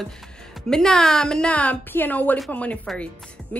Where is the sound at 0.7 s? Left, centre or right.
Centre.